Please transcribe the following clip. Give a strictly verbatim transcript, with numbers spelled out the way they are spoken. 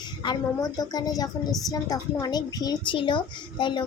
আর মোমোর দোকানে যখন এসেছিলাম তখন অনেক ভিড় ছিল, তাই লোক।